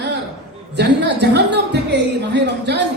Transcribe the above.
জাহান্নাম থেকে এই মাহে রমজান।